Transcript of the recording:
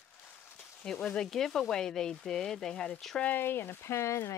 It was a giveaway they did. They had a tray and a pen, and I